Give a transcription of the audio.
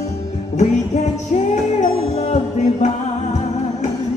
We can share a love divine.